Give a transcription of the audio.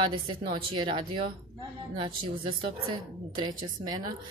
20 noći je radio, znači uzastopce, treća smena.